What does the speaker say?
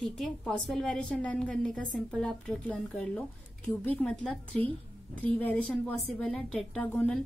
ठीक है, possible variation learn करने का सिंपल आप ट्रिक लर्न कर लो। क्यूबिक मतलब 3 वेरिएशन पॉसिबल है, टेट्रागोनल।